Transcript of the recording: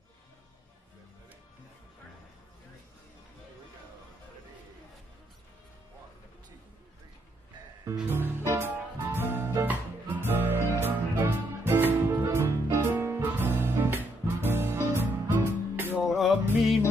You're a mean.